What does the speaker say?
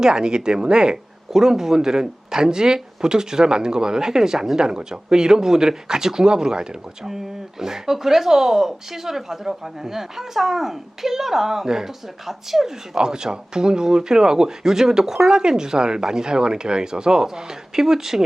게 아니기 때문에 그런 부분들은 단지 보톡스 주사를 맞는 것만으로 해결되지 않는다는 거죠. 이런 부분들은 같이 궁합으로 가야 되는 거죠. 네. 그래서 시술을 받으러 가면은 항상 필러랑 보톡스를 같이 해주시더라고요. 아, 그렇죠. 부분 부분 필요하고 요즘은 또 콜라겐 주사를 많이 사용하는 경향이 있어서 맞아요. 피부층에